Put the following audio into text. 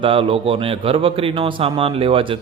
લોકોને ઘરવખરીનો સામાન લેવા જતા.